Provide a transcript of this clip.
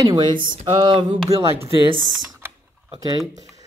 Anyways, will be like this, okay?